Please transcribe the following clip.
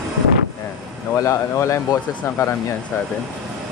Ayan. Nawala yung boses ng karamihan sa atin.